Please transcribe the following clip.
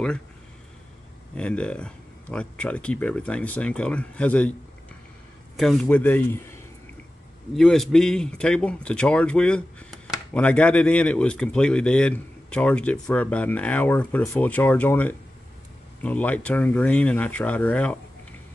And I like to try to keep everything the same color. Comes with a USB cable to charge with. When I got it in, it was completely dead. Charged it for about an hour, put a full charge on it. The light turned green, and I tried her out.